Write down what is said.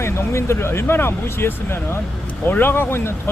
농민들을 얼마나 무시했으면은 올라가고 있는.